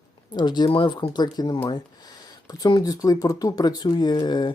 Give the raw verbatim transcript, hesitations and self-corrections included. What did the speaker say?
H D M I в комплекті немає. По цьому DisplayPort працює.